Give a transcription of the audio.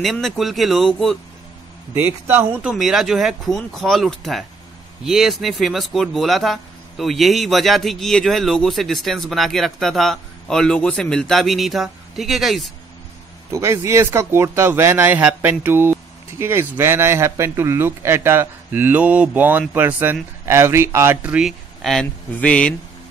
निम्न कुल के लोगों को देखता हूं तो मेरा जो है खून खौल उठता है। ये इसने फेमस कोट बोला था। तो यही वजह थी कि ये जो है लोगों से डिस्टेंस बना के रखता था और लोगों से मिलता भी नहीं था। ठीक है गाइज, तो गाइज ये इसका कोट था, when I happen to, ठीक है guys, when I happen to look at a low born person every artery and vein।